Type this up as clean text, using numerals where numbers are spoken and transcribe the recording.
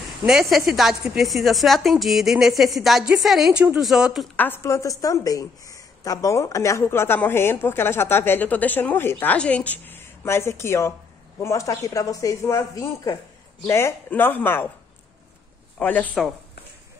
Necessidade que precisa ser atendida e necessidade diferente um dos outros, as plantas também, tá bom? A minha rúcula tá morrendo porque ela já tá velha, eu tô deixando morrer, tá, gente? Mas aqui, ó, vou mostrar aqui pra vocês uma vinca, né, normal. Olha só.